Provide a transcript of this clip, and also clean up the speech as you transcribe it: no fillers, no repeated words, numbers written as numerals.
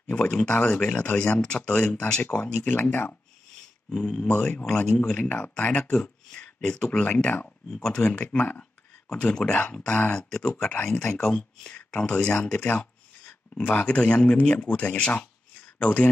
Như vậy chúng ta có thể biết là thời gian sắp tới thì chúng ta sẽ có những cái lãnh đạo mới hoặc là những người lãnh đạo tái đắc cử để tiếp tục lãnh đạo con thuyền cách mạng, con thuyền của Đảng chúng ta tiếp tục gặt hái những thành công trong thời gian tiếp theo. Và cái thời gian miễn nhiệm cụ thể như sau. Đầu tiên.